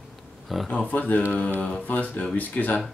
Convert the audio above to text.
Huh? No, first the whiskers ah.